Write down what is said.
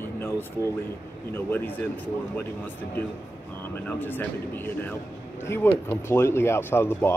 He knows fully, what he's in for and what he wants to do. And I'm just happy to be here to help. He went completely outside of the box.